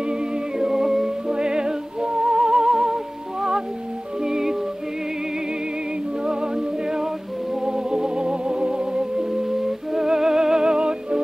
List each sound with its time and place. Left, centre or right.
0.0 s music: right
0.7 s music: centre
1.2 s music: centre
6.2 s music: centre